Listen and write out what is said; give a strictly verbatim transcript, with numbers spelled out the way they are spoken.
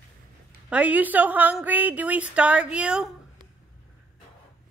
Are you so hungry? Do we starve you?